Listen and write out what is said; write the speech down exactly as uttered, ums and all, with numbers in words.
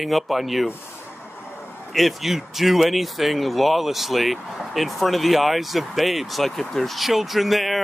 Up on you if you do anything lawlessly in front of the eyes of babes, like if there's children there.